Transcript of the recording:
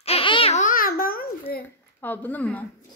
O ablamındı. Ablanın mı?